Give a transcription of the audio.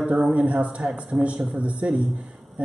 Their own in-house tax commissioner for the city.